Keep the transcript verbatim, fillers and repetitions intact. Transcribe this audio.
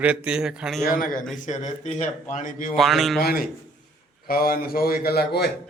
રેતી હે ખાણી. એને કે નીચે રહેતી હે, પાણી પીવું. પાણી. પાણી ખાવાનું ચોવીસ કલાક હોય.